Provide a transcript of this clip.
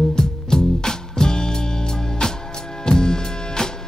(no speech)